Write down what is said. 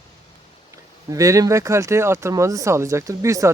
Verim ve kaliteyi arttırmanızı sağlayacaktır. Bir saat.